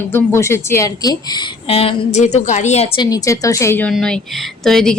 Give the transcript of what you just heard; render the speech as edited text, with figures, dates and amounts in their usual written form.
একদম বসেছি আর কি, যেহেতু গাড়ি আছে নিচে তো সেই জন্যই। তো এদিকে।